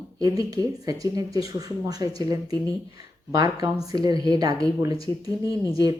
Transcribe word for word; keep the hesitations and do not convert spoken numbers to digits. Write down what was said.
এদিকে সচিনের যে শ্বশুরমশাই ছিলেন, তিনি বার কাউন্সিলের হেড, আগেই বলেছি, তিনি নিজের।